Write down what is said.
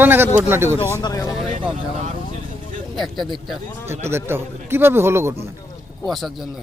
নাগাদ ঘটনাটি ঘটেছে? কমসে কম 1টা 1:30। 1টা 1:30 হবে। কিভাবে হলো ঘটনাটি? কুয়াশার জন্য।